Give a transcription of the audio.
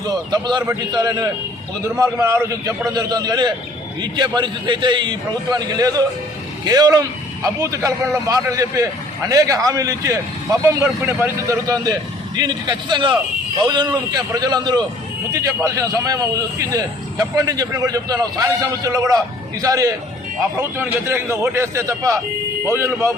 తప్పుదారి పట్టించాలని ఒక దుర్మార్గమైన ఆలోచన చెప్పడం జరుగుతుంది. కానీ ఇచ్చే పరిస్థితి అయితే ఈ ప్రభుత్వానికి లేదు. కేవలం అభూత కల్పనలో మాటలు చెప్పి అనేక హామీలు ఇచ్చి పబ్బం గడుపుకునే పరిస్థితి జరుగుతుంది. దీనికి ఖచ్చితంగా బహుజనులు, ముఖ్య ప్రజలందరూ బుద్ధి చెప్పాల్సిన సమయం వచ్చింది. చెప్పండి అని చెప్పిన కూడా చెప్తున్నాం. స్థానిక సమస్యల్లో కూడా ఈసారి ఆ ప్రభుత్వానికి వ్యతిరేకంగా ఓటేస్తే తప్ప బహుజనులు బాగు.